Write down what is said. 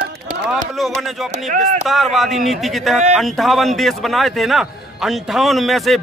आप लोगों ने जो अपनी विस्तारवादी नीति के तहत 58 देश बनाए थे ना, 58 में से